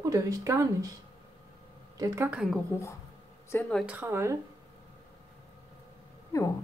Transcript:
Oh, der riecht gar nicht. Der hat gar keinen Geruch. Sehr neutral. Ja.